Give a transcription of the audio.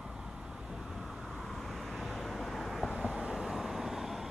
(no speech)